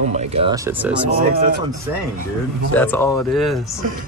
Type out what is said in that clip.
Oh my gosh, that's so small. That's what I'm saying, dude. That's all it is.